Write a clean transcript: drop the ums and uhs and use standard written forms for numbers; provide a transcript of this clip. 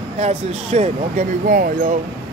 Has his shit. Don't get me wrong, yo.